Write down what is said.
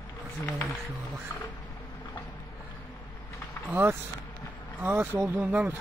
Acımadan inşallah bak. Ağaç olduğundan.